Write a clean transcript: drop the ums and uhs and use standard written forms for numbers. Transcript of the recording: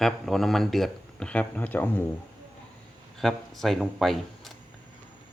ครับ รอน้ำมันเดือดนะครับ เราจะเอาหมูครับ ใส่ลงไป